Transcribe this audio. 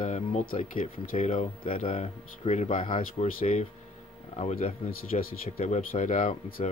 Multikit from Taito that was created by High Score Save. I would definitely suggest you check that website out. It's a